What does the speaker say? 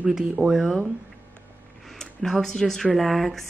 CBD oil. It helps you just relax.